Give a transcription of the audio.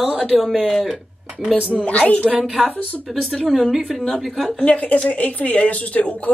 Og det var med sådan, hvis hun skulle have en kaffe, så bestilte hun jo en ny, fordi den nåede at blive kold. Men altså, ikke fordi jeg synes, det er ok.